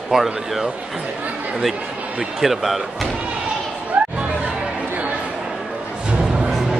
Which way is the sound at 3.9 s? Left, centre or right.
Right.